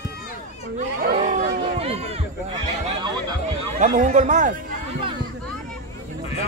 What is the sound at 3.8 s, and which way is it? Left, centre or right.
Speech, right.